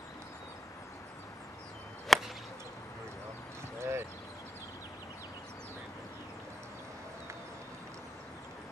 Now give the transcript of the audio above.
There we go. Hey.